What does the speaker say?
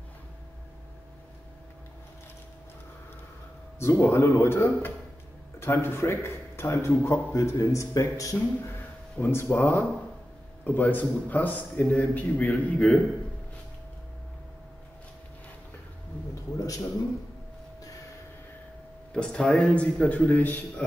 So, hallo Leute. Time to Frack, time to Cockpit Inspection. Und zwar, weil es so gut passt, in der Imperial Eagle. Controller schnappen. Das Teil sieht natürlich